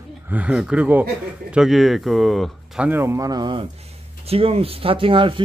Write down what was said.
그리고 저기 그 자네 엄마는 지금 starting 할 수.